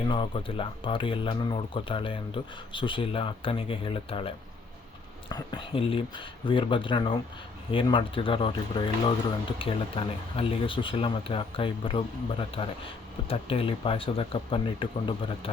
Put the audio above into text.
ಏನೂ ಆಗೋದಿಲ್ಲ, ಪಾರು ಎಲ್ಲನೂ ನೋಡ್ಕೋತಾಳೆ ಎಂದು ಸುಶೀಲ ಅಕ್ಕನಿಗೆ ಹೇಳುತ್ತಾಳೆ. ಇಲ್ಲಿ ವೀರಭದ್ರನು ಏನು ಮಾಡ್ತಿದ್ದಾರೋ ಅವರಿಬ್ಬರು, ಎಲ್ಲೋದ್ರು ಅಂತ ಕೇಳುತ್ತಾನೆ. ಅಲ್ಲಿಗೆ ಸುಶೀಲ ಮತ್ತು ಅಕ್ಕ ಇಬ್ಬರು ಬರುತ್ತಾರೆ. ತಟ್ಟೆಯಲ್ಲಿ ಪಾಯಸದ ಕಪ್ಪನ್ನು ಇಟ್ಟುಕೊಂಡು ಬರುತ್ತಾರೆ.